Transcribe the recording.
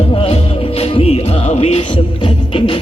నీ ఆవేశం తగ్గించ.